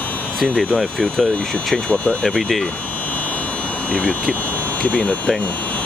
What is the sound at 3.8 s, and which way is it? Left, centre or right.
Speech, left.